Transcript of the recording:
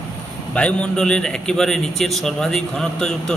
বায়ুমণ্ডলের একেবারে নিচের সর্বাধিক ঘনত্বযুক্ত।